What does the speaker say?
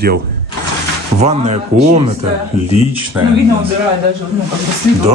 Ванная комната личная. Ну, видно, убирает даже, ну, как бы.